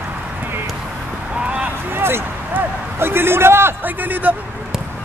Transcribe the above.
Sí. ¡Ay, qué lindo! ¡Ay, qué lindo!